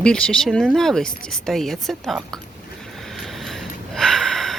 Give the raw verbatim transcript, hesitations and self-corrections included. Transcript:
Більше ще ненависті стає, це так.